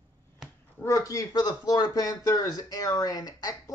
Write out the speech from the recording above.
Rookie for the Florida Panthers, Aaron Ekblad.